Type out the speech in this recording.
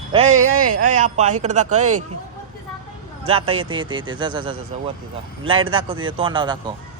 ए ए ए आप्पा, इकडे दाखव. ए, जाता येते येते येते. जा जा जा जा जा, वरती जा. लाईट दाखव, तुझ्या तोंडावर दाखव.